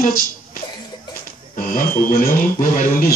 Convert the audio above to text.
Ki? Aha, ogwo n'omwe, webare. Ondiijo.